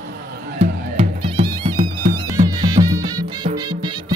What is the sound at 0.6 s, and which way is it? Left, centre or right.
Music, right.